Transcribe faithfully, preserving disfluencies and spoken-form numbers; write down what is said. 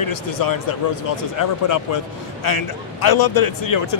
Greatest designs that Roosevelt's has ever put up with, and I love that it's, you know, it's an